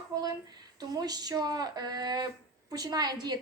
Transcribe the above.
Хвилин, тому що починає діяти.